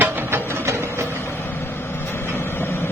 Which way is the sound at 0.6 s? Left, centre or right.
Right.